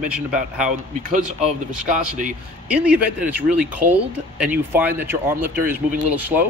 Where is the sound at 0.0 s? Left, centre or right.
Centre.